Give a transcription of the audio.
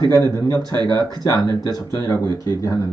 간의 능력 차이가 크지 않을 때 접전이라고 이렇게 얘기하는.